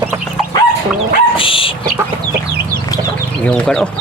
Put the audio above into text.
Yung kan oh.